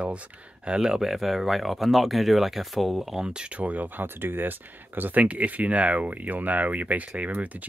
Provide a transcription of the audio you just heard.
A little bit of a write-up. I'm not going to do like a full-on tutorial of how to do this, because I think if you know, you'll know. You basically remove the